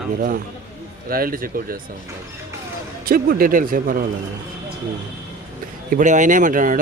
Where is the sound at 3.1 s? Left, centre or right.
Right.